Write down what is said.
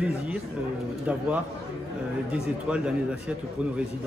Plaisir d'avoir des étoiles dans les assiettes pour nos résidents.